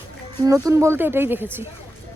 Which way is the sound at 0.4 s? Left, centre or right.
Centre.